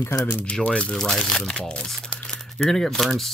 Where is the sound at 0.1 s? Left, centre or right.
Left.